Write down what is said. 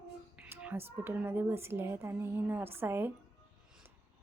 हॉस्पिटलमध्ये बसले आहेत आणि ही नर्स आहे.